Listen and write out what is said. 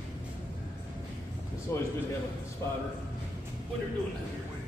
It's always good to have a spotter when you're doing heavier weight.